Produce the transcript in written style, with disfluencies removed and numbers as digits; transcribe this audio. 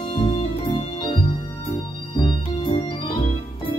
(no speech)